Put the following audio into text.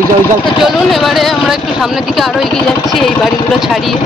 তো চলুন এবারে আমরা একটু সামনের দিকে আরো এগিয়ে যাচ্ছি এই বাড়িগুলো ছাড়িয়ে।